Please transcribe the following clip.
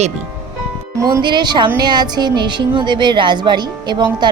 দেবী। মন্দিরের সামনে আছে নৃসিংহদেবের রাজবাড়ি এবং তার